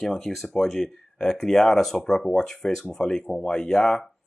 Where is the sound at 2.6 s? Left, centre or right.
Centre.